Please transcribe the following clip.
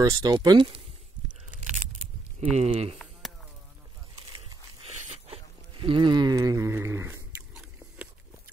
Burst open.